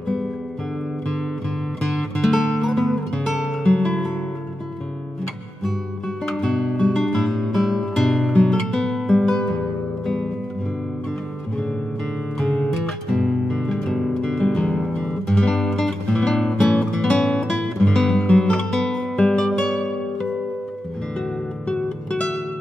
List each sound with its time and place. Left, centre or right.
2.2 s guitar: centre
3.6 s music: centre
6.2 s music: centre
7.5 s music: centre
12.4 s music: centre
12.6 s music: centre
15.7 s music: centre
17.8 s music: centre
21.6 s music: centre